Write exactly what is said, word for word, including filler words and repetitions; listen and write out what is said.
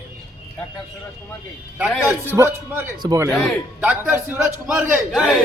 Doctor Shivraj ಕುಮಾರ್ಗೆ. Doctor Shivraj ಕುಮಾರ್ಗೆ. ಸುಬೋಗಲಿ. Doctor Shivraj ಕುಮಾರ್ಗೆ.